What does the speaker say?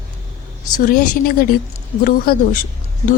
सूर्याशी निगडीत गृहदोष दूर.